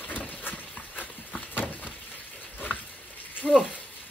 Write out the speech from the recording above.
Oh.